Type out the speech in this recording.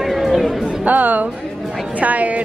Oh, tired.